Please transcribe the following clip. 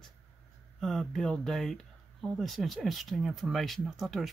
Build date, all this interesting information. I thought there was